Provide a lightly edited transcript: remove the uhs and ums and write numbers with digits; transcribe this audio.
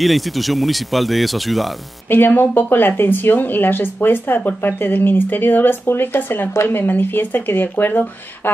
Y la institución municipal de esa ciudad. Me llamó un poco la atención la respuesta por parte del Ministerio de Obras Públicas, en la cual me manifiesta que de acuerdo a